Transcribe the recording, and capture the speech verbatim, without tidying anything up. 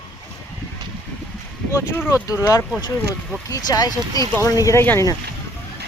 প্রচুর রোদ্দুর আর প্রচুর রোদ্দুর, কি চাই সত্যি আমরা নিজেরাই জানি না।